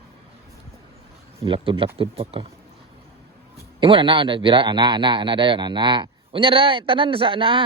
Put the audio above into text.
Laktod-laktod pa ka. Imo na na bira ana ana ana dayon ana. Unya ra tanan sa na.